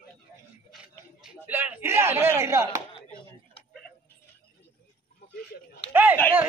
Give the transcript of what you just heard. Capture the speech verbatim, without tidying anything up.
இருடா, இருடா. ஏய்.